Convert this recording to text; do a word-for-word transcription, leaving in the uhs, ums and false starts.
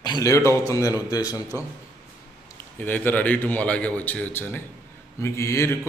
Late అవుతుంది అనే ఉద్దేశంతో ఇదైతే ready to move అలాగే వచ్చేయచ్చు అని మీకు ఏ రిక్వ.